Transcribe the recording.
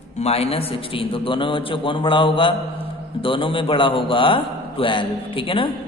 -16। तो दोनों में बच्चों कौन बड़ा होगा, दोनों में बड़ा होगा 12, ठीक है ना।